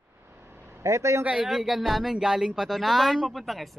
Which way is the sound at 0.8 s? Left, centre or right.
Right.